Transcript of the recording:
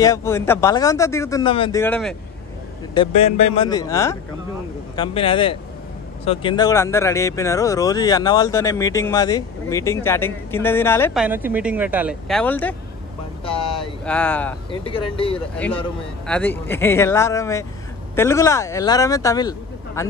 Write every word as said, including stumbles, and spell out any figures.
ఇంత బలగంతో దిగుతున్నాం మేము, దిగడమే డెబ్బై ఎనభై మంది కంపెనీ అదే. సో కింద కూడా అందరు రెడీ అయిపోయినారు. రోజు ఈ అన్న వాళ్ళతోనే మీటింగ్ మాది, మీటింగ్ చాటింగ్. కింద తినాలి, పైన వచ్చి మీటింగ్ పెట్టాలి. క్యా బోల్తే ఇంటికి రండి, అది ఎల్లారమే తెలుగులా, ఎల్లారమే తమిళ్.